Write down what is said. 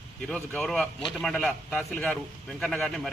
ఈరోజు గౌరవ మోతె మండల తహసీల్ గారు వెంకన్న గారిని.